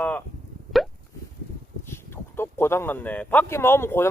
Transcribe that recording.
또 고장났네. 밖에만 오면 고장.